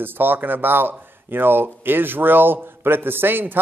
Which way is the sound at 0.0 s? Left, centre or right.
Right.